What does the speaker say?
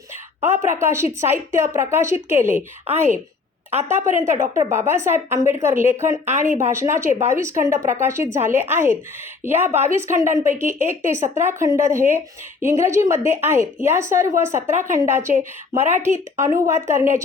अप्रकाशित साहित्य प्रकाशित केले आहे. आतापर्यंत डॉक्टर बाबासाहेब आंबेडकर लेखन आणि भाषणाचे 22 खंड प्रकाशित झाले आहेत. या 22 खंडांपैकी 1 ते 17 खंड हे इंग्रजीमध्ये आहेत. या सर्व 17 खंडाचे मराठीत अनुवाद करण्याचे.